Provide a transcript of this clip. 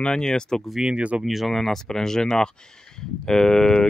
Nie jest to gwint, jest obniżone na sprężynach.